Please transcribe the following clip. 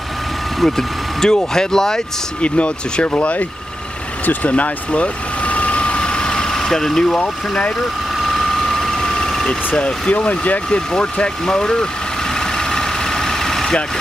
With the dual headlights, even though it's a Chevrolet, just a nice look. It's got a new alternator. It's a fuel-injected Vortec motor. It's got